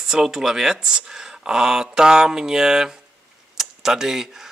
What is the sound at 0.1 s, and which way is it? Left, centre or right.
Speech, centre.